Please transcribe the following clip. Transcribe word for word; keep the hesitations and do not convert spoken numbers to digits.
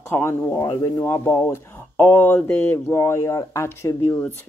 Cornwall. We know about all the royal attributes.